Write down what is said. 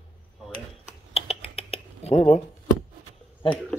Oh, yeah. Come here, boy. Hey.